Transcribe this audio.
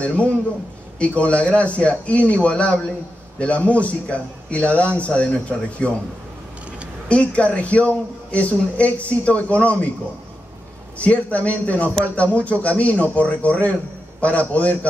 Del mundo y con la gracia inigualable de la música y la danza de nuestra región. Ica Región es un éxito económico. Ciertamente nos falta mucho camino por recorrer para poder